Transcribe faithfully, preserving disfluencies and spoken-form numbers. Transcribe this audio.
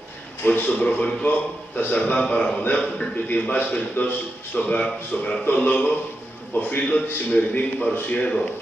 Ότι στον προφορικό τα σαρδάμ παραμονεύουν και ότι εν πάση περιπτώσει στο, γρα... στο γραπτό λόγο οφείλω τη σημερινή μου παρουσία εδώ.